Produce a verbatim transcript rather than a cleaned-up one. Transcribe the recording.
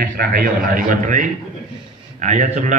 Serahayo lah iwan rei. Ayat sebelas.